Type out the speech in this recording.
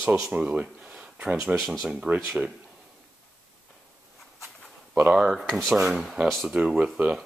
So smoothly. Transmission's in great shape. But our concern has to do with the